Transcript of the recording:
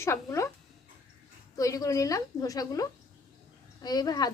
সবগুলো তৈরি করে নিলাম ধোসাগুলো। এইবার হাত।